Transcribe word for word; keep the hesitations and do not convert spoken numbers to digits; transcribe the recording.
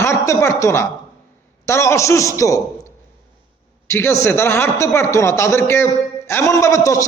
হাঁটতে পারতো না, তারা অসুস্থ, ঠিক আছে, তারা হাঁটতে পারতো না, তাদেরকে এমনভাবে।